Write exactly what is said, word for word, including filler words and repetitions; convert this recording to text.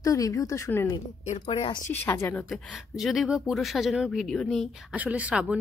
তো রিভিউ তো শুনে নিলে, এরপরে আসছি সাজানোতে। যদিও বা পুরো সাজানোর ভিডিও নেই, আসলে শ্রাবণ।